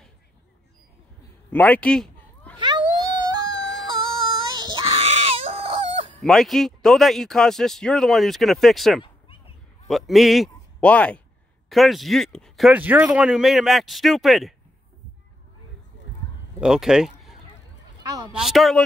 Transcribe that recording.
Mikey? Mikey, though that you caused this, you're the one who's going to fix him. But me? Why? Cause you're the one who made him act stupid. Okay. Start looking.